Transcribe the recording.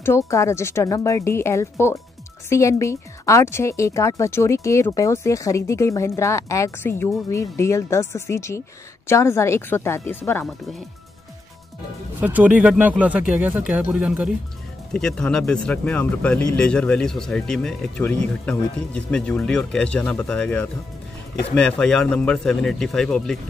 का register number DL4 CNB 8618 व चोरी के रुपयों से खरीदी गई महिंद्रा XUV DL 10 CG 4133 बरामद हुए हैं। सर, चोरी घटना खुलासा किया गया, सर क्या है पूरी जानकारी? देखिए, थाना बिसरख में आम्रपाली laser valley society में एक चोरी की घटना हुई थी, जिसमें ज्वेलरी और कैश जाना बताया गया था। इसमें FIR number 785/